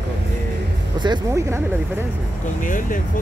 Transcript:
O sea, es muy grande la diferencia. Con nivel de enfoque.